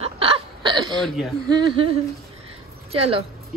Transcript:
और क्या, चलो।